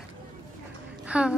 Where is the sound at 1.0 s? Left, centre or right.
Centre.